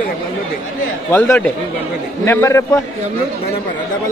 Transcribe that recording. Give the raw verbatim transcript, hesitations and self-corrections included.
వల్దొడ్డి. Number రేపు.